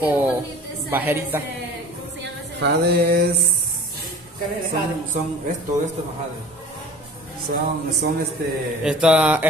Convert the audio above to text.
Bajerita. Jade es. Todo esto es jade. Son este. Esta.